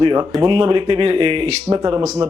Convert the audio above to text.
Bununla birlikte bir işitme taramasında.